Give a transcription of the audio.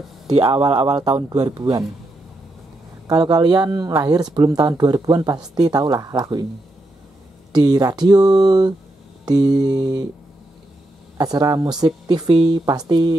Di awal-awal tahun 2000-an. Kalau kalian lahir sebelum tahun 2000-an pasti tahulah lagu ini. Di radio, di acara musik TV pasti.